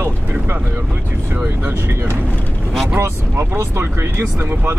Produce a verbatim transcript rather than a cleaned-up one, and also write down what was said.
Крюка навернуть и все, и дальше ехать. Вопрос, вопрос только единственный, мы под